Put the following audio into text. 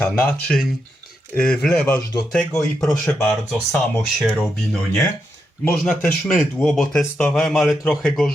Naczyń. Wlewasz do tego i proszę bardzo, samo się robi, no nie? Można też mydło, bo testowałem, ale trochę gorzej.